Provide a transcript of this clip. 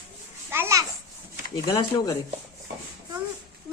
Glass. એ glass નું કરે?